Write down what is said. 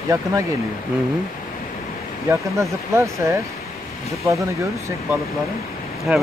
Yakına geliyor. Hı hı. Yakında zıplarsa eğer, zıpladığını görürsek balıkların.